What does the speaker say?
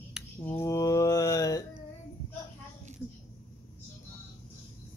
What?